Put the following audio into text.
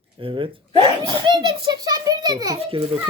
Evet. 71 dedi, 81 dedi. 9 kere 9.